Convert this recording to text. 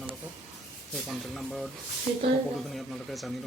আপোনালোকক সেই কণ্টেক্ট নাম্বাৰত সকলোখিনি আপোনালোকে জানি।